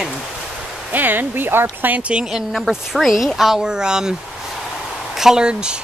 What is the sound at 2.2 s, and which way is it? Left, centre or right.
Speech, centre.